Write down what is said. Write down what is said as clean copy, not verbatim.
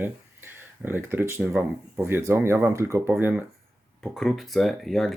Elektrycznym Wam powiedzą. Ja Wam tylko powiem pokrótce, jak